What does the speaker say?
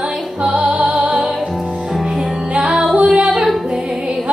My heart, and now whatever way.